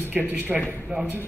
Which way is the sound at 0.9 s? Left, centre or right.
Right.